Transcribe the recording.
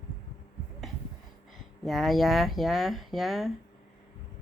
อย่าอย่าอย่าอย่า